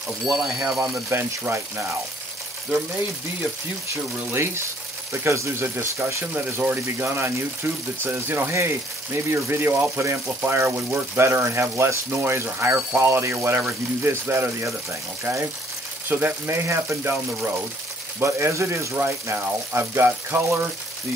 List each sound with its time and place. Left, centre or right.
0.3 s speech: centre
1.1 s speech: right
4.3 s speech: right
6.3 s speech: right
16.1 s speech: right
16.4 s speech: right
18.9 s speech: right